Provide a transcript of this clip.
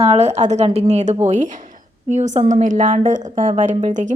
നാൾ അത് കണ്ടിന്യൂ ചെയ്ത് പോയി. വ്യൂസൊന്നും ഇല്ലാണ്ട് വരുമ്പോഴത്തേക്കും.